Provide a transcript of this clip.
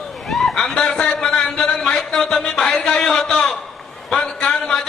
आमदार साहेब, मला आंदोलन माहित नव्हतं, मी बाहेर गावी होतो, पण कान माझ्या.